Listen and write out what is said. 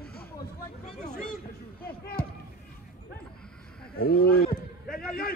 Oh.